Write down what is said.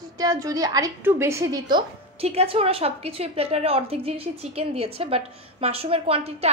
যদি আরেকটু বেশি দিত, ঠিক আছে ওরা সব কিছু এই প্লেটারে অর্ধেক জিনিসই চিকেন দিয়েছে, বাট মাশরুমের কোয়ান্টিটিটা।